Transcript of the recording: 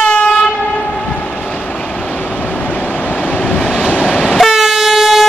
(no speech)